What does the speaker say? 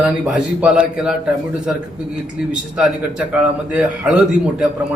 आणि भाजीपाला केला, टॅमॅटोसारखी पीक घेतली, विशेषतः अलीकडच्या काळामध्ये हळद ही मोठ्या प्रमाणात.